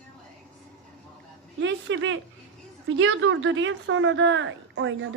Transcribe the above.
Neyse, bir video durdurayım, sonra da oynarım.